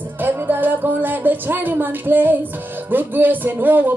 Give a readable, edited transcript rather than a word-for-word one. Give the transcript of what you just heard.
Every dollar count like the Chinaman place. Good grace and know.